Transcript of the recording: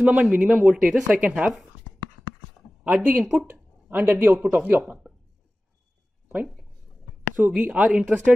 Maximum and minimum voltages I can have at the input and at the output of the op amp. Fine. So we are interested